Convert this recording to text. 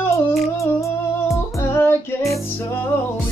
I get so.